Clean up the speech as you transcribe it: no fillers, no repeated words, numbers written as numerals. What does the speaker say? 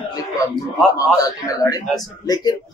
मुल्क में लड़े, लेकिन।